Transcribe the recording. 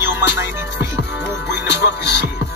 On my 93, Woo bring the ruckus shit.